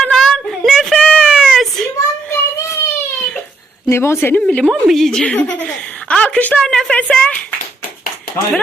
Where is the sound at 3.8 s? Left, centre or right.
Left.